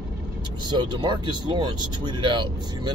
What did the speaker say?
So DeMarcus Lawrence tweeted out a few minutes